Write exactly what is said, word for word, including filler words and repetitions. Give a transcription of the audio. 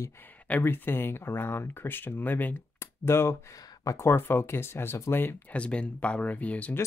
everything around Christian living, though my core focus as of late has been Bible reviews and just